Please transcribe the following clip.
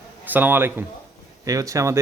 আসসালামু আলাইকুম। এই হচ্ছে আমাদের।